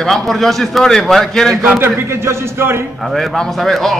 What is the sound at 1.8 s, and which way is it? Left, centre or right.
A man's voice, right.